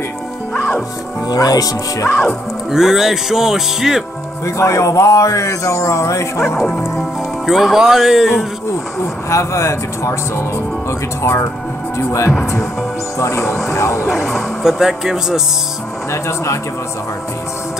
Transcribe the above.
Relationship. Relationship. We call your body the relationship. Your body. Ooh, ooh, ooh. Have a guitar solo. A guitar duet with your buddy old Paolo. But that gives us... That does not give us a heart piece.